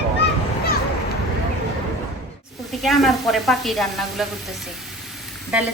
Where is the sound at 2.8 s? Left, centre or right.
Centre.